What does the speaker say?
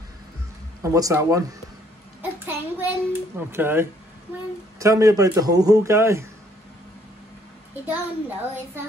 And what's that one? A penguin. Okay. Tell me about the ho-ho guy. I don't know. It's a